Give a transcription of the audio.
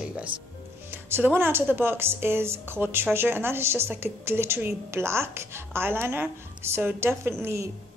You guys. So the one out of the box is called Treasure, and that is just like a glittery black eyeliner. So definitely